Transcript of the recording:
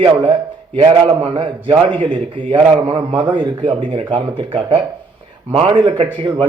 இந்தியாவில் ஏராளமான ஜாதிகள் இருக்குது, ஏராளமான மதம் இருக்குது அப்படிங்கிற காரணத்திற்காக மாநில கட்சிகள்.